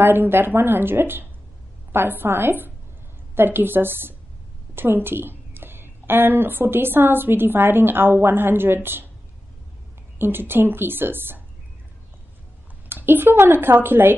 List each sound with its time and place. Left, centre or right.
0.0 s a woman's voice: right
10.1 s a woman's voice: right
12.8 s a woman's voice: right